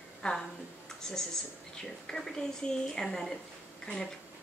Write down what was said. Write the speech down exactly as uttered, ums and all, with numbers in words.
Um, so this is a picture of Gerber Daisy, and then it kind of